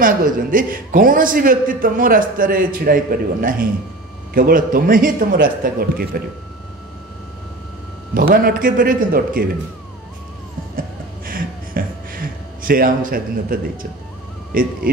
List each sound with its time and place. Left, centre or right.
0.0 s a man's voice: right
8.1 s a man's voice: right
11.2 s a sound: right
12.6 s a man's voice: right